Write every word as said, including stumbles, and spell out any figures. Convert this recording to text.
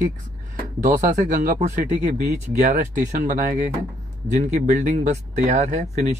दौसा से गंगापुर सिटी के बीच ग्यारह स्टेशन बनाए गए हैं, जिनकी बिल्डिंग बस तैयार है, फिनिश।